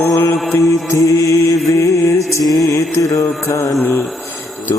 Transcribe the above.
পৃথিবীর চিত্রখানি।